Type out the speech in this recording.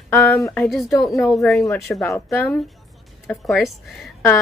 I just don't know very much about them, of course.